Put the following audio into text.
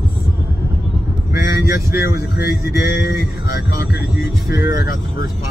Man, yesterday was a crazy day. I conquered a huge fear. I got the first